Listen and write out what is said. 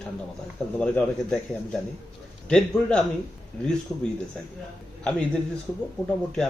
ঠান্ডা মাথায়, কারণ তোমার এটা অনেকে দেখে, আমি জানি। ডেড বডিটা আমি রিলিজ করবো ঈদে চাই, আমি ঈদে রিলিজ করবো। মোটামুটি।